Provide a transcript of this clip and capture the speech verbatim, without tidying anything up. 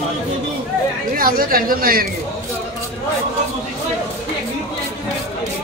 Tension নাই আর কি।